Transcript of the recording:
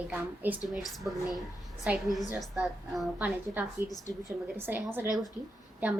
काम, एस्टिमेट्स बघणे, site visit असतात, पाण्याची टाकी, डिस्ट्रीब्युशन वगैरे ह्या सगळ्या गोष्टी त्यामध्ये.